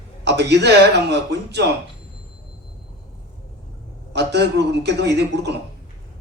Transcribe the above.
அப்போ இதை நம்ம கொஞ்சம் மற்ற முக்கியத்துவம் இதையும் கொடுக்கணும்.